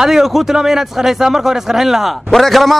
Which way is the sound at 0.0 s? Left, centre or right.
Centre.